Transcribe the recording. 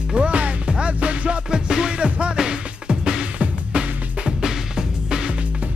Right, as we drop it sweet as honey.